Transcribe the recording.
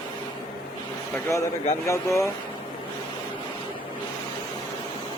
সাখাওয়াত, একটা গান গাও তো।